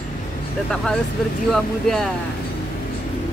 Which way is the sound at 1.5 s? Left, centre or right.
Centre.